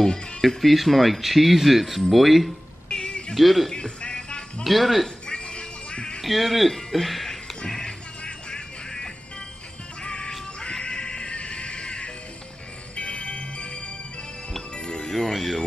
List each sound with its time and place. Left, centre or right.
0.6 s speech: centre
2.9 s a sound: centre
3.3 s speech: centre
3.7 s music: left
4.6 s speech: centre
5.2 s music: left
6.2 s speech: centre
7.6 s music: centre
15.0 s music: centre
15.3 s speech: centre